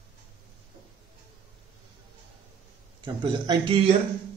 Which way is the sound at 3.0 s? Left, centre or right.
Centre.